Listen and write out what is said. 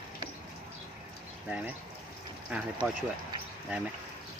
ได้ไหม อ่ะให้พ่อช่วย ได้ไหม